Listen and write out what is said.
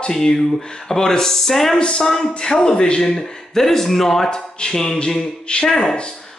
To you about a Samsung television that is not changing channels.